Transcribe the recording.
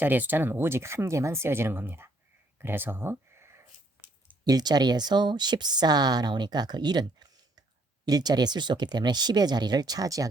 자리의 숫자는 오직 한 개만 쓰여지는 겁니다. 그래서 1자리에서 14 나오니까 그 1은 1자리에 쓸 수 없기 때문에 10의 자리를 차지하게.